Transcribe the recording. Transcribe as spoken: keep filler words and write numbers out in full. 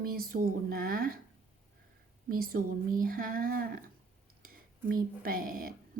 มีศูนย์นะ มีศูนย์มีห้า มีแปด